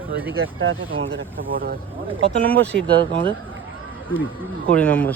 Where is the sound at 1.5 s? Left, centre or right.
Right.